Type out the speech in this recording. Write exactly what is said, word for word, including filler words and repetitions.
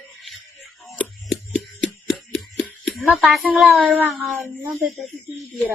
இன்னும் பசங்களா வருவாங்க, அவங்களாம் போய் பத்தி தூக்கிட்டு.